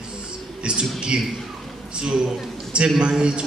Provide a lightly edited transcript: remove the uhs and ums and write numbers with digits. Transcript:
Is to give. So te mani.